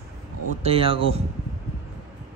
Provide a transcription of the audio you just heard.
Otago.